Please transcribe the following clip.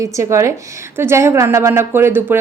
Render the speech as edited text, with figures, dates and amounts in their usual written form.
ইচ্ছে করে। তো যাই হোক, রান্নাবান্না করে দুপুরে।